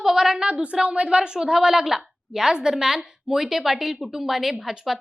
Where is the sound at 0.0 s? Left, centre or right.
Centre.